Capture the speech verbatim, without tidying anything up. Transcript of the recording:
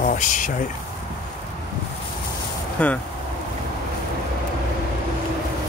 Oh, shite. Huh.